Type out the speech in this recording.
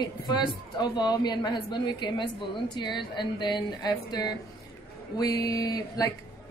First of all, me and my husband, we came as volunteers, and then after we like.